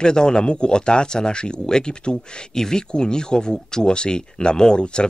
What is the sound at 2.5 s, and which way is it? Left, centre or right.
Speech, centre.